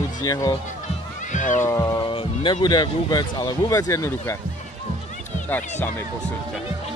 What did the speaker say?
Z něho nebude vůbec, ale vůbec jednoduché. Tak sami posuďte.